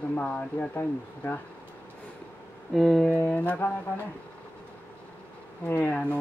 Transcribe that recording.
まあありがたいんですが、なかなかね、